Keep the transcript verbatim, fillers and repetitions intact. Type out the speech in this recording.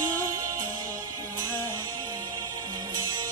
You love mine.